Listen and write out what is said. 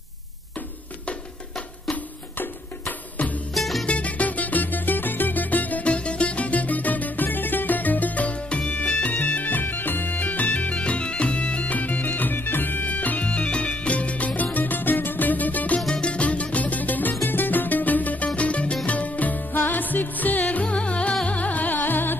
Ας ήξερα.